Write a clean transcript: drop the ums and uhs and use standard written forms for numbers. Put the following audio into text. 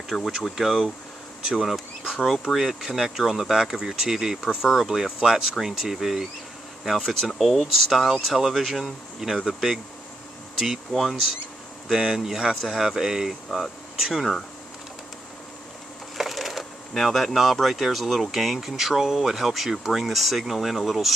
Which would go to an appropriate connector on the back of your TV, preferably a flat screen TV. Now if it's an old style television, you know, the big deep ones, then you have to have a tuner. Now that knob right there is a little gain control. It helps you bring the signal in a little